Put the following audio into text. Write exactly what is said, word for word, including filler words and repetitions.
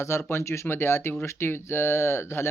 हजार पंचवीसमध्ये अतिवृष्टी झाल्या.